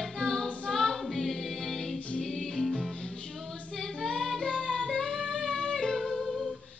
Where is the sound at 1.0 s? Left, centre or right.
Centre.